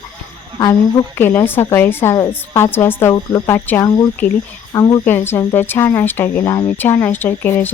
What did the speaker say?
आम्ही बुक केलं. सकाळी 5 वाजता उठलो, 5ची आंघोळ केली. आंघोळ केल्याच्यानंतर चहा नाश्ता केला आम्ही. चहा नाश्ता केल्याच्या.